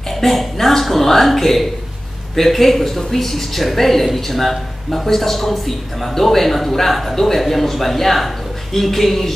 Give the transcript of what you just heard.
Beh, nascono anche perché questo qui si scervella e dice ma questa sconfitta, ma dove è maturata, dove abbiamo sbagliato, in che misura?